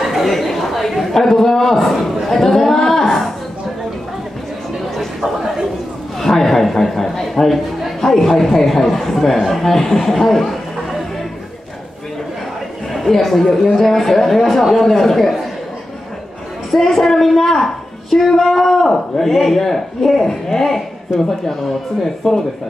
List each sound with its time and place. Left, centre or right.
0.0 s chatter: centre
0.6 s a man's voice: centre
2.2 s a sound: centre
5.2 s a sound: centre
6.2 s a sound: centre
8.0 s a man's voice: centre
12.9 s a man's voice: centre
15.1 s speech: centre
16.7 s a man's voice: centre
22.2 s speech: left